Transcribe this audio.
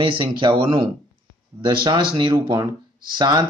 સંખ્યાઓનું દશાંશ નિરૂપણ શાંત.